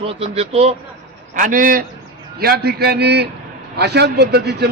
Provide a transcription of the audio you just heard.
आश्वासन देतो आणि या ठिकाणी अशाच पद्धतीचे.